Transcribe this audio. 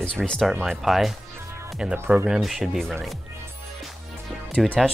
Is restart myPi, and the program should be running. To attach